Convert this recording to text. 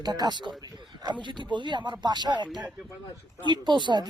একটা কাজ করবে। আমি যদি বলি আমার বাসায় একটা ইট পৌঁছায়।